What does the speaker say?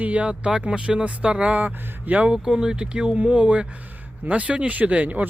Так, машина стара, я виконую такі умови. На сьогоднішній день, отже,